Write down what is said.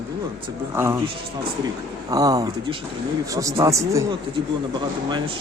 Було, це був 2016 рік. І тоді ще турнірів 16-й. не було, тоді було набагато менше.